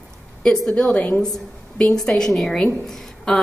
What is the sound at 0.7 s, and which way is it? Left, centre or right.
Speech, centre.